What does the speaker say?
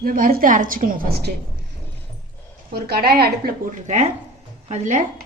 இதை வறுத்து அரைச்சிக்கணும். ஃபஸ்ட்டு ஒரு கடாயை அடுப்பில் போட்டிருக்கேன். அதில்